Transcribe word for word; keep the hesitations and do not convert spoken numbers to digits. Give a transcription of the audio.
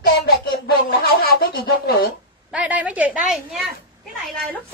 Kem và kèm quần là hai hai cái chị Dung Nguyễn. Đây đây mấy chị, đây nha. Cái này là lúc.